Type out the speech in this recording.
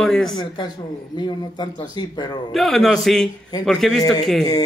En el caso mío no tanto así, pero... No, sí, porque he visto que...